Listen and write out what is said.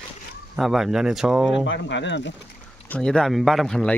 अब हामी जानेछौँ। यता हामी बाटामा खान लागि।